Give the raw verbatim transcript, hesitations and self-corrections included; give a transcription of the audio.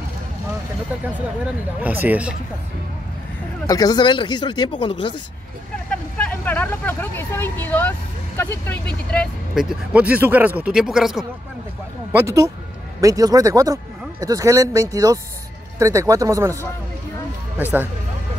No, que no te alcance la güera ni la otra. Así es. ¿Alcanzaste a ver el registro del tiempo cuando cruzaste? En pararlo, pero creo que hice veintidós, casi veintitrés. veinte. ¿Cuánto hiciste tú, Carrasco? ¿Tu tiempo, Carrasco? ¿Cuánto tú? veintidós cuarenta y cuatro. Entonces Helen, veintidós treinta y cuatro más o menos. Ahí está.